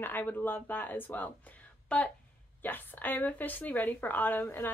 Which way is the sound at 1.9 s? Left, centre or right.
Left.